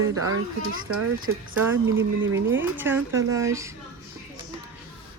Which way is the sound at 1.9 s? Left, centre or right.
Right.